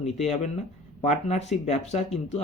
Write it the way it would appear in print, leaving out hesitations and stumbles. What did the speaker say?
নিতে যাবেন না। পার্টনারশিপ ব্যবসা কিন্তু।